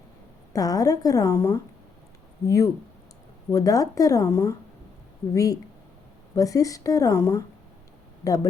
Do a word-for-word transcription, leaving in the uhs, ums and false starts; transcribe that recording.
Taraka Rama, U Udatta Rama, V Vasishta Rama, W.